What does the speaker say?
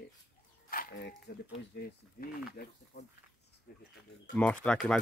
Quiser depois ver esse vídeo, aí você pode se inscrever também. Mostrar aqui mais.